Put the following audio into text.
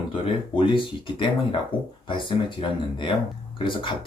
농도를 올릴 수 있기 때문이라고 말씀을 드렸는데요. 그래서 같은